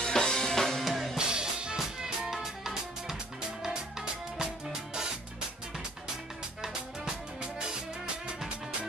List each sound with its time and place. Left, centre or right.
0.0 s drum: centre
0.8 s drum kit: centre
1.1 s music: centre